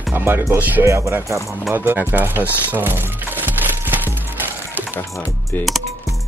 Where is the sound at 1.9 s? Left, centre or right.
Right.